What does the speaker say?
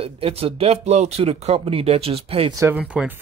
It's a death blow to the company that just paid 7.5